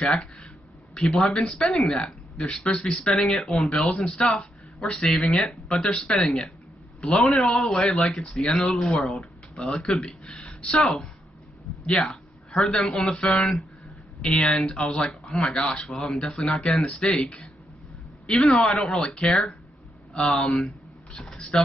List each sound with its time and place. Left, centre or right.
0.0 s speech: centre
2.3 s speech: centre
10.8 s a man's voice: centre
14.2 s speech: centre
15.8 s speech: centre
18.6 s speech: centre
20.4 s speech: centre
21.1 s a sound: centre